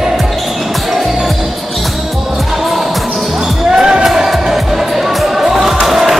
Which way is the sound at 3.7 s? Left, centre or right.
Centre.